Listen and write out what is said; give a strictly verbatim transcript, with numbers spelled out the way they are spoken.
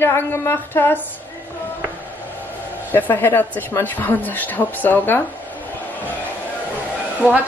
Angemacht hast. Der verheddert sich manchmal, unser Staubsauger. Wo hat